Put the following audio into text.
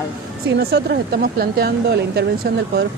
Sí, nosotros estamos planteando la intervención del Poder